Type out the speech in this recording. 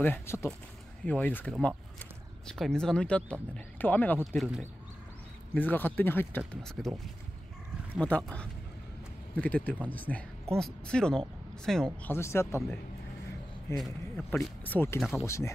ね、ちょっと弱いですけど、まあ、しっかり水が抜いてあったんでね、今日雨が降ってるんで、水が勝手に入っちゃってますけど、また抜けてってる感じですね。この水路の線を外してあったんで、やっぱり早期中干しね。